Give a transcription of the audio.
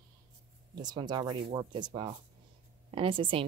This one's already warped as well. And it's the same.